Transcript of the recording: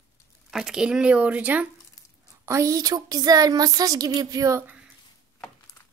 Artık elimle yoğuracağım. Ay çok güzel, masaj gibi yapıyor.